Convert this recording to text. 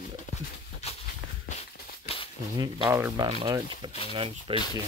But he ain't bothered by much, but ain't nothing spooky.